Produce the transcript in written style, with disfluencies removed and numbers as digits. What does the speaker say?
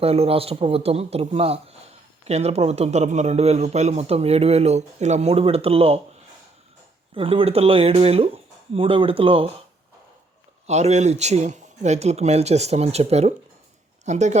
రూపాయలు రాష్ట్ర ప్రభుత్వం తరపున, కేంద్ర ప్రభుత్వం తరపున 2,000 రూపాయలు, మొత్తం 7,000. ఇలా మూడు విడతల్లో, రెండు విడతల్లో 7,000, మూడో విడతలో 6,000 ఇచ్చి రైతులకు మేలు చేస్తామని చెప్పారు. అంతేకా.